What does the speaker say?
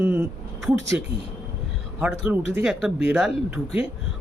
ফুটছে কি। হঠাৎ করে উঠে দেখি একটা বেড়াল ঢুকে।